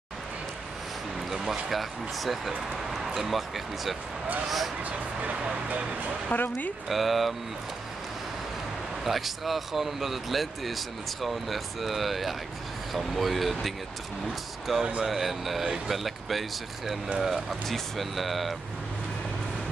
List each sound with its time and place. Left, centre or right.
1.3 s speech: centre
4.8 s speech: right
6.3 s speech: left
6.9 s speech: centre
9.0 s speech: centre